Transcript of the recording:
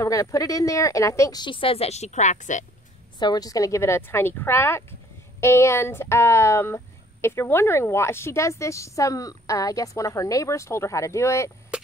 We're going to put it in there, and I think she says that she cracks it. So we're just going to give it a tiny crack. And if you're wondering why she does this, I guess one of her neighbors told her how to do it.